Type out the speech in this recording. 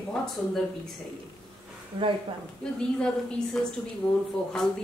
बहुत सुंदर piece है ये। Right, ma'am. These are the pieces to be worn for haldi.